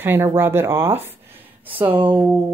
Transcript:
Kind of rub it off. So